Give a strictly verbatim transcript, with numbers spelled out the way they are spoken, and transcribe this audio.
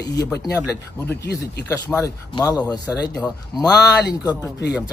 І єбатня, блядь, будуть їздити і кошмарить малого, середнього, маленького підприємця.